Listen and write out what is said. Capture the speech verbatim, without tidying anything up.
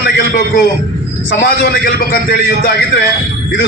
ಗೆಲ್ಬೇಕು, ಸಮಾಜವನ್ನು ಗೆಲ್ಬೇಕಂತೇಳಿ ಯುದ್ಧ ಆಗಿದ್ರೆ ಇದು.